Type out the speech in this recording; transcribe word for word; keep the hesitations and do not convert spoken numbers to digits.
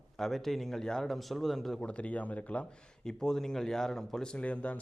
அவற்றை நீங்கள் யாரிடம் சொல்வதென்று கூட தெரியாமல் இருக்கலாம். இப்போது நீங்கள் யாரிடம் போலீஸ் நிலையம்தான்.